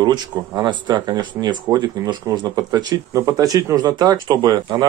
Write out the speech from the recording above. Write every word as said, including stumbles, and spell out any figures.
Ручку. Она сюда, конечно, не входит, немножко нужно подточить. Но подточить нужно так, чтобы она